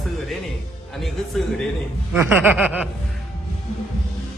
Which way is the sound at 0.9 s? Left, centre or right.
Centre.